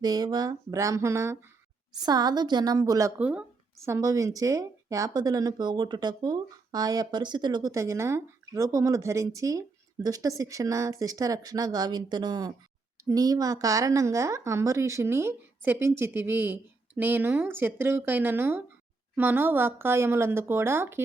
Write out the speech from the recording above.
దేవ, బ్రాహ్మణ, సాధుజనంబులకు సంభవించే యాపదలను పోగొట్టుటకు ఆయా పరిస్థితులకు తగిన రూపములు ధరించి దుష్టశిక్షణ శిష్టరక్షణ గావింతును. నీవా కారణంగా అంబరీషుని శపించితివి. నేను శత్రువుకైనను మనోవాక్కాయములందు కూడా.